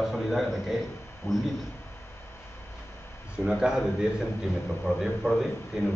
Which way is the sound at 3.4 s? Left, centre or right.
Centre.